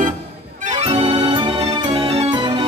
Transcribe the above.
(no speech)